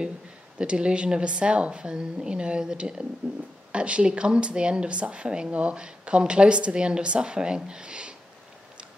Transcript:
The delusion of a self, and, you know, actually come to the end of suffering or come close to the end of suffering.